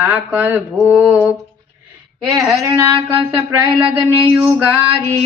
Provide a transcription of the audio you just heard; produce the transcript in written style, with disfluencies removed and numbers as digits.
Kansa ભૂપ. એ હરણા Kansa પ્રહલાદને યુગારી.